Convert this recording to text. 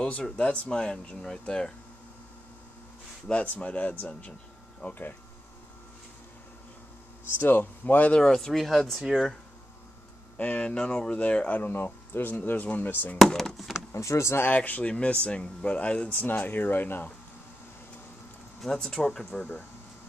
That's my engine right there. That's my dad's engine. Okay. Still, why there are three heads here and none over there, I don't know. There's one missing, but I'm sure it's not actually missing, but it's not here right now. And that's a torque converter.